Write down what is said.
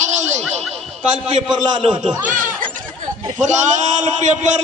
हरवलंय. काल पेपरला आलो होतो. काल पेपर.